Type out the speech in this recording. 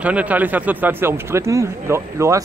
Tönnetal ist ja zurzeit sehr umstritten. Loas.